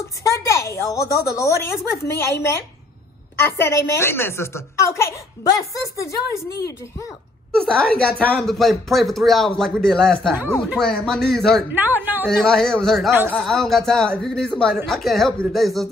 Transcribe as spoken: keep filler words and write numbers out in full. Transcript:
Today, although the Lord is with me, amen. I said amen. Amen, sister. Okay, but Sister Joyce needs your help. Sister, I ain't got time to play pray for three hours like we did last time. we was No, no. praying, my knees hurting. No, no, no. And my head was hurting. No. I, I, I don't got time. If you need somebody, I can't help you today, sister.